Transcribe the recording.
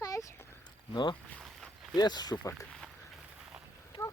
No, jest szczupak.